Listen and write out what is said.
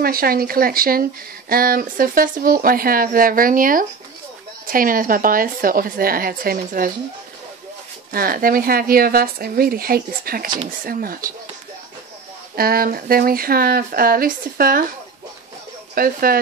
My SHINee collection. So first of all, I have the Romeo. Taemin is my bias, so obviously I have Taemin's version. Then we have You of Us. I really hate this packaging so much. Then we have Lucifer, Bofa,